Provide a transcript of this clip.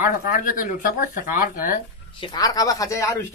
शिकार जी के लुत्सा पर शिकार के। शिकार का खाचे यार।